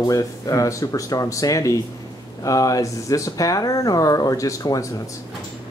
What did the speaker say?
With Superstorm Sandy. Is this a pattern or just coincidence?